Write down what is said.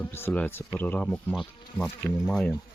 Підставляється пара рамок, матки немає.